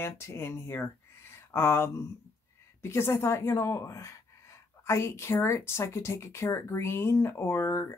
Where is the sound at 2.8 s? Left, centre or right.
Left.